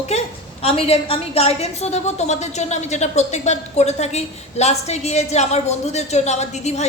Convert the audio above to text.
ওকে, আমি গাইডেন্সও দেবো তোমাদের জন্য, আমি যেটা প্রত্যেকবার করে থাকি লাস্টে গিয়ে, যে আমার বন্ধুদের জন্য, আমার দিদি ভাই।